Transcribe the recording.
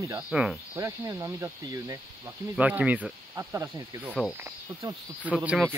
うん。小屋姫の涙っていうね、湧き水があったらしいんですけど、そう。そっちもちょっとそっちも。